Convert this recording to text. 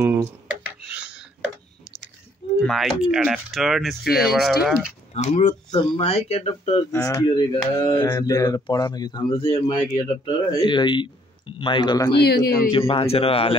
Mic adapter निस्क्यो यहाँबाट एउटा। हाम्रो त माइक एडाप्टर निस्कियो रे गाइस। ल्याएर पढ न के छ। हाम्रो चाहिँ माइक एडाप्टर है। माइक होला। यो बाँचेर हाले।